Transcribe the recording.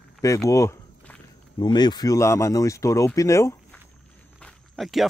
Pegou no meio fio lá, mas não estourou o pneu. Aqui a